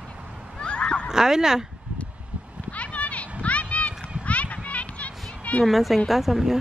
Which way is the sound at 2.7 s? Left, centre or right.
Left.